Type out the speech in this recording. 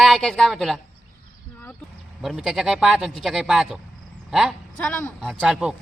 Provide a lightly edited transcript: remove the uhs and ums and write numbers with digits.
काय ऐकायचं काम आहे तुला? बरं, मी त्याच्या काही पाहतो आणि तिच्या काही पाहतो. हा. चला मग. हा, चाल पाहू.